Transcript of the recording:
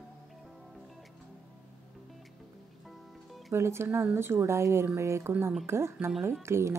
വെളിച്ചെണ്ണ ഒന്ന് ചൂടായി വരുമ്പോഴേക്കും നമ്മൾ ക്ലീൻ